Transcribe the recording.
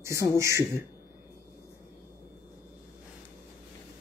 Ce sont vos cheveux.